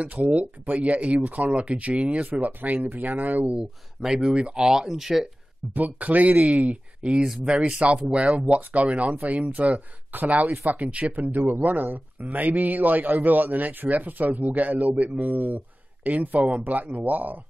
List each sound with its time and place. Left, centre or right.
0.0 s speech: right
4.0 s speech: centre
5.7 s speech: right